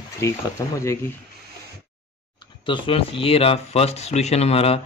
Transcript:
3 ख़त्म हो जाएगी। तो स्टूडेंट्स ये रहा फर्स्ट सॉल्यूशन हमारा।